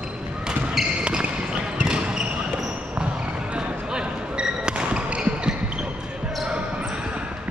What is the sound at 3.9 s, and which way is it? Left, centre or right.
Basketball bounce, right.